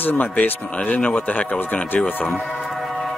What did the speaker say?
In my basement, I didn't know what the heck I was going to do with them.